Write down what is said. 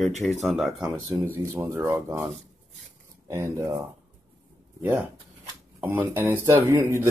Chaisson.com as soon as these ones are all gone. And yeah, and instead of the